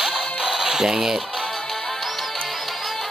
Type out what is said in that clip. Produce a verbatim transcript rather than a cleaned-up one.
Dang it.